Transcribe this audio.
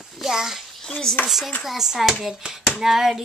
Yeah, he was in the same class I did, and I already